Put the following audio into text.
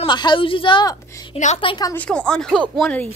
My hoses up, and I think I'm just gonna unhook one of these.